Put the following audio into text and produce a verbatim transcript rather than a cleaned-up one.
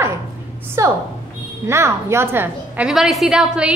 So now your turn. Everybody sit down, please.